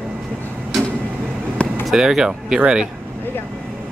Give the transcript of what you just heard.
So there you go. Get ready. There you go.